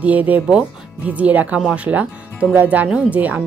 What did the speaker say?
দিয়ে দেব ভিজিয়ে রাখা মশলা। তোমরা জানো যে আমি